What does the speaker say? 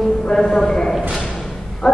But it's okay.